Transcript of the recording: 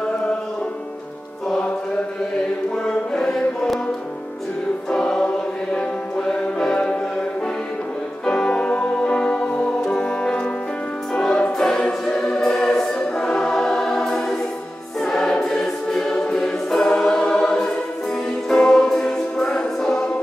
Thought that they were able to follow him wherever he would go. But then to their surprise, sadness filled his eyes. He told his friends how